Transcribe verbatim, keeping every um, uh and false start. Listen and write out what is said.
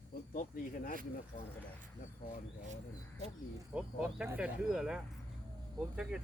ฝนตกดีขนาดอยู่นครก็ได้นครแถวนั้นตกดี ผมผมชักจะเชื่อแล้ว ผมชักจะ